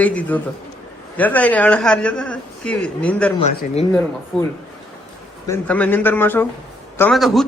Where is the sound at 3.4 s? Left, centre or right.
Centre.